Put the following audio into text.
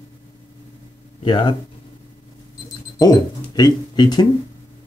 Yeah. Oh, 18?